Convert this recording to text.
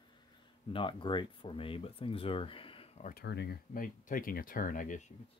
not great for me, but things are turning, taking a turn, I guess you could say.